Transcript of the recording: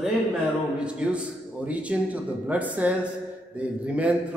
Red marrow, which gives origin to the blood cells, they remain.